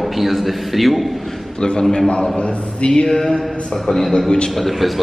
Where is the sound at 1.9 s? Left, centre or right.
Left.